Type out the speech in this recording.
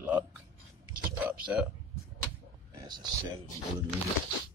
Lock just pops out. That's a 7 millimeter.